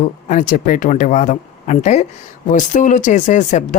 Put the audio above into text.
అని చెప్పేటువంటి వాదం. అంటే వస్తువులు చేసే శబ్ద.